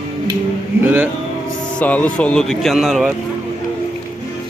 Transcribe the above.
Böyle sağlı sollu dükkanlar var.